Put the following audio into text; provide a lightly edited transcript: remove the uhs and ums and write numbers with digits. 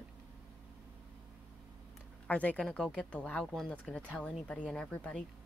Are they going to go get the loud one that's going to tell anybody and everybody?